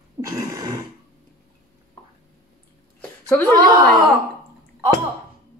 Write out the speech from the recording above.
Schon ein bisschen oh. Oh.